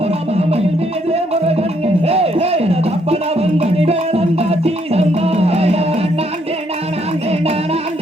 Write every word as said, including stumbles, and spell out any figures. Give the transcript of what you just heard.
மாமையில் மீது முருகன் தப்பனவன் வடிவேலன் காட்சி தந்தாய். நானே நானே நானே.